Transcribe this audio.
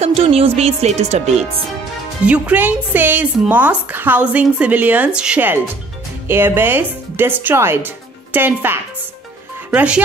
Welcome to Newsbeat's latest updates. Ukraine says mosque housing civilians shelled, airbase destroyed. 10 facts. Russia.